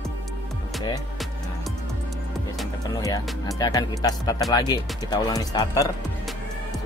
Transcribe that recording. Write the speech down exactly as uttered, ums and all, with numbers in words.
Oke, nah, oke, sampai penuh ya. Nanti akan kita starter lagi, kita ulangi starter.